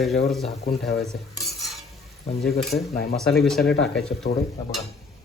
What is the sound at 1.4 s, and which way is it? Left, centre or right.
Stir, centre.